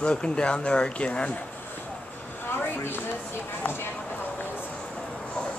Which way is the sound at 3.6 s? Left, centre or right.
Left.